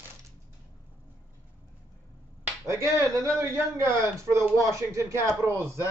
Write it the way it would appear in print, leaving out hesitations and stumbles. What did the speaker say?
Again, another Young Guns for the Washington Capitals,